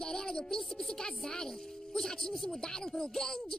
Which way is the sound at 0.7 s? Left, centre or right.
Left.